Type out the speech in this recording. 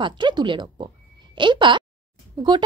পাত্রে তুলে রাখবো। এইবার গোটা।